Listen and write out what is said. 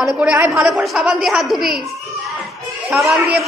ভালো করে আয়, ভালো করে সাবান দিয়ে হাত ধুবি, সাবান দিয়ে।